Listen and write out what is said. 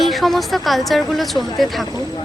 এই সমস্ত কালচারগুলো চলতে থাকুক।